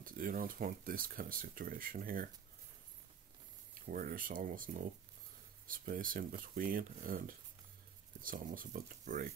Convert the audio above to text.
You don't want this kind of situation here, where there's almost no space in between and it's almost about to break.